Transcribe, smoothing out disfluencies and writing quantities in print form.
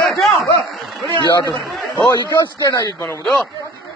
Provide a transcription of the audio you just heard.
یہِ آٹو۔ او، یہِ کیٛاہ سٹینڈ ییٚتہِ بنوومُت، او؟